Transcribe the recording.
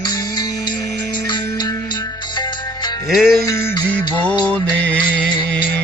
এই জীবনে।